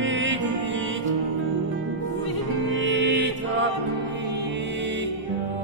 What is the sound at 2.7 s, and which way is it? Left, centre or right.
Music, centre.